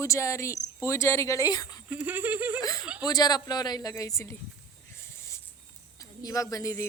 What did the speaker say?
ಪೂಜಾರಿಗಳೇ, ಪೂಜಾರಪ್ಪನವರ ಇಲ್ಲ ಗೈಸ್ ಇಲ್ಲಿ. ಇವಾಗ ಬಂದಿದ್ದೀವಿ.